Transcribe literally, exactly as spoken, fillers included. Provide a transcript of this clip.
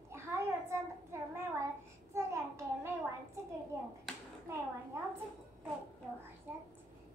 还有这个卖完，这两个也卖完，这个两个卖完，然后这个有。